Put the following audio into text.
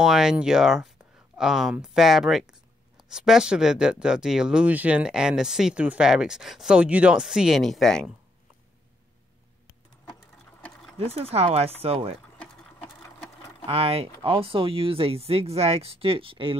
On your fabric, especially the Dylusion and the see-through fabrics, so you don't see anything. This is how I sew it. I also use a zigzag stitch, a